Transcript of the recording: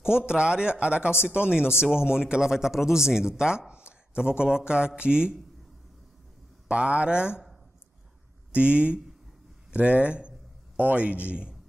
Contrária à da calcitonina, o seu hormônio que ela vai estar produzindo, tá? Então, vou colocar aqui paratireoide.